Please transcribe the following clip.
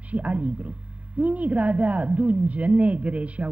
Și aligru. Ninigra avea dungi negre și.